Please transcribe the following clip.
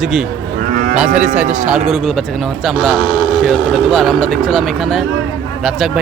কি মাঝারি সাইজের ষাঁড় গরুগুলো বেচা কেনা হচ্ছে, আমরা সে তুলে দেবো। আর আমরা দেখছিলাম এখানে রাজ্জাক ভাই।